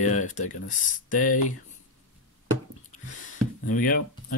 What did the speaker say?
If they're going to stay. There we go.